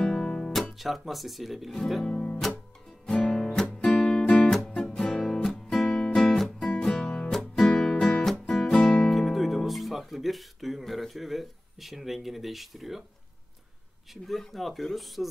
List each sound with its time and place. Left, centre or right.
0.0 s guitar: centre
0.7 s speech: centre
2.0 s music: centre
9.1 s guitar: centre
14.1 s speech: centre